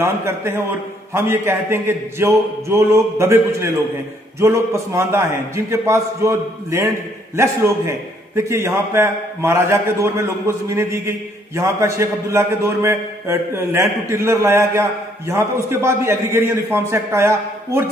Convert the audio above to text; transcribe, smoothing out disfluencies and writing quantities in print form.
ऐलान करते हैं और हम ये कहते हैं कि जो लोग दबे कुचले लोग हैं, जो लोग पसमानदा हैं, जिनके पास जो लैंड लेस लोग हैं, देखिए यहाँ पे महाराजा के दौर में लोगों को जमीनें दी गई, यहाँ पे शेख अब्दुल्ला के दौर में land to tiller लाया गया, यहाँ पे उसके बाद भी agrarian reforms act आया और।